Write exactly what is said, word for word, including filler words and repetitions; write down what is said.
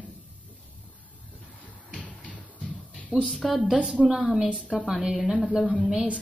उसका दस गुना हमें इसका पानी लेना है, मतलब हमें।